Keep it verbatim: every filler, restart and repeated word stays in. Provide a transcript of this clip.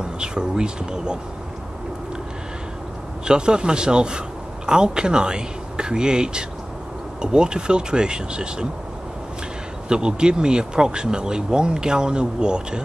For a reasonable one. So I thought to myself, how can I create a water filtration system that will give me approximately one gallon of water?